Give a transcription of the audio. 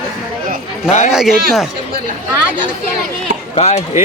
नाही नाही, घेत नाही. काय?